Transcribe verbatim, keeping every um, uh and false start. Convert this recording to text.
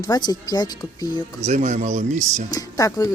двадцять п'ять копійок. Займає мало місця. Так, ви.